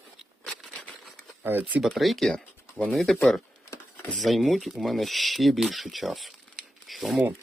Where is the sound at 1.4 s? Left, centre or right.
Right.